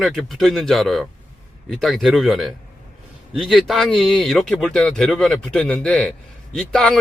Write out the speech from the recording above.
이렇게 붙어 있는지 알아요. 이 땅이 대로변에. 이게 땅이 이렇게 볼 때는 대로변에 붙어 있는데 이 땅을.